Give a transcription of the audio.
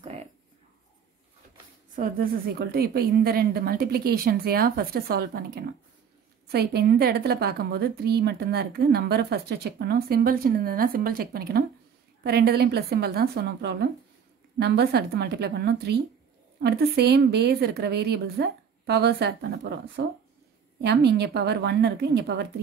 Square. So this is equal to, இப்போ இந்த ரெண்டு மல்டிப்ளிகேஷன்ஸையாக ஃபஸ்ட்டு சால்வ் பண்ணிக்கணும். ஸோ இப்போ இந்த இடத்துல பார்க்கும்போது த்ரீ மட்டும்தான் இருக்குது. நம்பரை ஃபஸ்ட்டு செக் பண்ணணும். சிம்பிள் இருந்ததுன்னா சிம்பிள் செக் பண்ணிக்கணும். இப்போ ரெண்டு இதுலேயும் ப்ளஸ் சிம்பிள் தான், so no problem. Numbers அடுத்து மல்டிப்ளை பண்ணணும், த்ரீ. அடுத்து சேம் பேஸ் இருக்கிற வேரியபிள்ஸை பவர்ஸ் ஆட் பண்ண போகிறோம். ஸோ எம் இங்கே பவர் ஒன் இருக்குது, இங்கே பவர் த்ரீ.